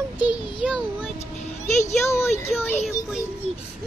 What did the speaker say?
Делать? Я.